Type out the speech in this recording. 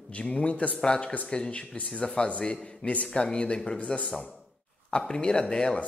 De muitas práticas que a gente precisa fazer nesse caminho da improvisação. A primeira delas